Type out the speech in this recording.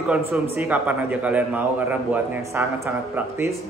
Konsumsi kapan aja kalian mau karena buatnya sangat-sangat praktis.